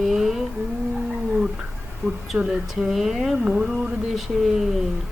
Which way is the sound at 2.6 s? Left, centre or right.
Centre.